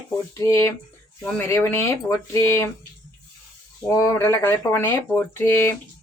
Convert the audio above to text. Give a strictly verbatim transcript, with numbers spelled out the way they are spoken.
போற்றி. ஓம் இறைவனே போற்றி. ஓம் இடல கலைப்பவனே போற்றி.